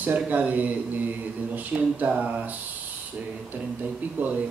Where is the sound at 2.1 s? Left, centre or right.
Right.